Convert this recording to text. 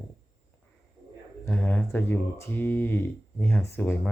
นะฮะจะอยู่ที่นี่ฮะสวยมาก